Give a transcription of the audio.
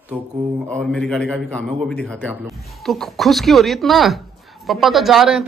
तो को और मेरी गाड़ी का भी काम है, वो भी दिखाते हैं आप लोग। तो खुश क्यों हो रही इतना? पापा तो जा रहे हैं।